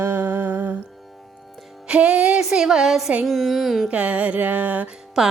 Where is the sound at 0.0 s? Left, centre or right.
Right.